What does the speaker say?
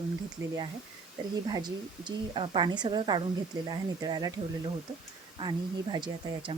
घेतलेली आहे. तर ही भाजी जी पाणी सगळं काढून घेतलेलं आहे, नितळायला ठेवलेलं होतं आणि ही भाजी आता याच्या.